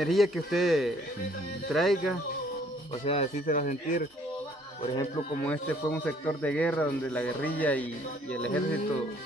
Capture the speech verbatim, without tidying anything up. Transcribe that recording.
Energía que usted traiga, o sea, así se va a sentir. Por ejemplo, como este fue un sector de guerra donde la guerrilla y, y el ejército.